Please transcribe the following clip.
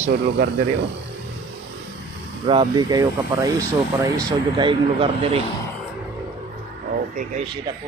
Lugar diri oh. Grabe kayo ka paraiso, paraiso jud kayong lugar diri. Okay kayo si Dako.